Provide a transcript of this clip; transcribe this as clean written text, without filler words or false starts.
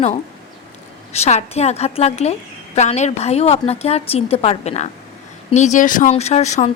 স্বার্থে আঘাত লাগলে প্রাণের ভাইও আপনাকে আর চিনতে পারবে না। নিজের সংসার।